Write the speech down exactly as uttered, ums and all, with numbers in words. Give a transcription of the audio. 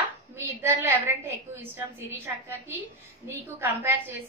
మీ ఇద్దరిలో ఎవరంటే ఎక్కువ ఇష్టం శిరీష్ అక్కకి నీకు కంపేర్ చేసి?